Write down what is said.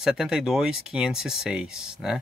72506, né?